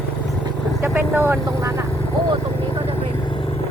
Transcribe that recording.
จะเป็นเนินตรงนั้นอ่ะ โอ้ ตรงนี้ก็จะเป็น